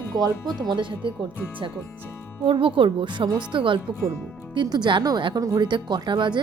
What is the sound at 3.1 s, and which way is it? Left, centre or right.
Speech, right.